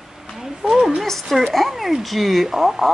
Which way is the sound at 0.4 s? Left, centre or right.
Centre.